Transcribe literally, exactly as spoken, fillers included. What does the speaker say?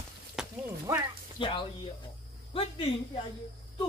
Mùng mạng chào gì quyết định chào gì.